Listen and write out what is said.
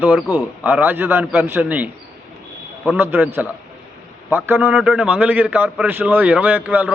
ఇంతవరకు ఆ రాజధాని పెన్షన్ని పునరుద్ధరించాల. పక్కన ఉన్నటువంటి మంగళగిరి కార్పొరేషన్లో 21,000.